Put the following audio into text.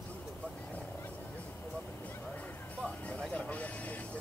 Soon as they fucking hear me pull up in the driveway, fuck, man, I gotta hurry up and get.